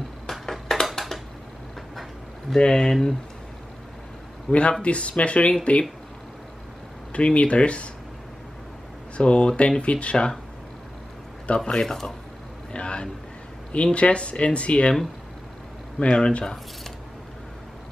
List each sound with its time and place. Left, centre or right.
0.3 s a sound: centre
2.5 s speech: centre
4.5 s speech: left
7.1 s speech: left
9.1 s speech: left
11.4 s speech: left
11.8 s speech: centre
12.7 s speech: left
16.0 s speech: left